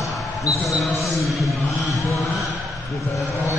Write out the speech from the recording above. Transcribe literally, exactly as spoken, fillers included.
We'll start wrestling in a combined format with our all.